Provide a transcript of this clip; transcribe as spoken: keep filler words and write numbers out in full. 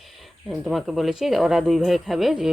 তোমাকে বলেছি ওরা দুই ভাই খাবে যে।